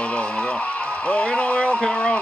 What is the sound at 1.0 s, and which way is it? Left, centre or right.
Speech, left.